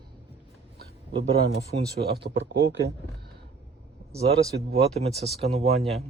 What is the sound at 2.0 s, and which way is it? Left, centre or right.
Speech, right.